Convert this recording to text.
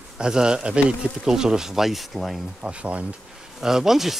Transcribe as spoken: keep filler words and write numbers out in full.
Has a, a very typical sort of waistline, I find. Uh, once you